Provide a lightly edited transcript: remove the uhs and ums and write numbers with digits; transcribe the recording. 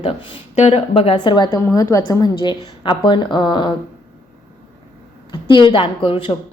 तर बघा, सर्वात महत्त्वाचं म्हणजे आपण तीळ दान करू शकतो.